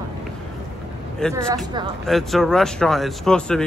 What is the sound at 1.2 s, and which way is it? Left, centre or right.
Speech, centre.